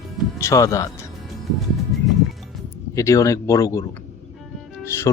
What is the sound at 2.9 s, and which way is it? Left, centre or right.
Speech, centre.